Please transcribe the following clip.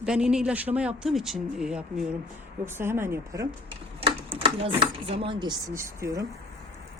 Ben yine ilaçlama yaptığım için yapmıyorum. Yoksa hemen yaparım. Biraz zaman geçsin istiyorum.